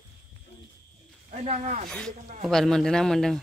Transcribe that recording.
Mobile मोनदोंना मोनदों।